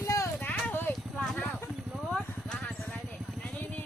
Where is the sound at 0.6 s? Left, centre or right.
Left.